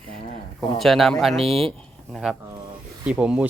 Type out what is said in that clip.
ผมจะนำอันนี้นะครับ ที่ผมบู